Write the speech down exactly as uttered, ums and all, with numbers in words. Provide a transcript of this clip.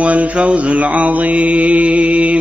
الْفَوْزُ الْعَظِيمُ.